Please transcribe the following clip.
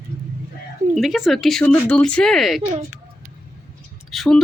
দেখেছো কি সুন্দর দুলছে? সুন্দর।